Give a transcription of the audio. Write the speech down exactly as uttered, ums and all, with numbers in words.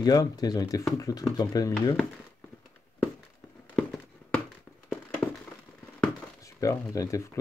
Gars, putain, ils ont été foutre le truc en plein milieu. Super, ils ont été foutre.